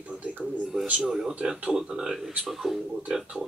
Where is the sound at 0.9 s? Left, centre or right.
Centre.